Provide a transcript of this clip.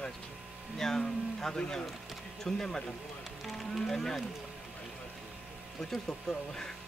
가지고 그냥 다 그냥 존댓말 다 애매하니까 어쩔 수 없더라고요.